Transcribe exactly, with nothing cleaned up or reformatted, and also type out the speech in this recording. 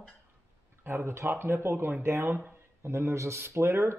Out of the top nipple going down, and then there's a splitter.